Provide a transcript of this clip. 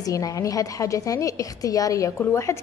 يعني هاد حاجة ثاني اختيارية، كل واحد.